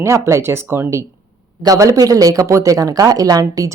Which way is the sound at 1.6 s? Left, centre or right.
Right.